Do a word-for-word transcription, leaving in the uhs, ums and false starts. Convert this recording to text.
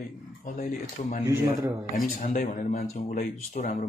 पल दाइले यत्रो मान्ने, हामी सान्दाई भनेर मान्छौँ उसलाई, जस्तो राम्रो।